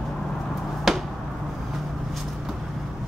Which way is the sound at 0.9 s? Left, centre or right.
Centre.